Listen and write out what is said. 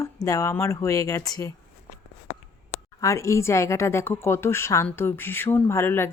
দেওয়া আমার হয়ে গেছে। আর এই জায়গাটা দেখো কত শান্ত, ভীষণ ভালো লাগছে।